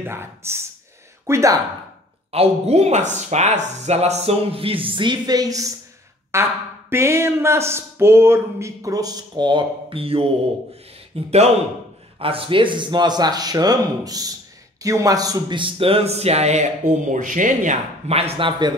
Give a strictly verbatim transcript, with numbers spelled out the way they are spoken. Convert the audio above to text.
Cuidado! Algumas fases elas são visíveis apenas por microscópio. Então, às vezes nós achamos que uma substância é homogênea, mas na verdade